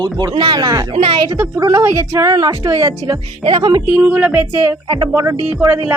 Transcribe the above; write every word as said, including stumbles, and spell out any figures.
না না না, এটা তো পুরনো হয়ে যাচ্ছিল না, নষ্ট হয়ে যাচ্ছিলো। এরকম আমি টিনগুলো বেচে একটা বড় ডিল করে দিলাম।